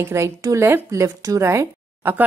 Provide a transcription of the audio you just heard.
Like right to left, left to right.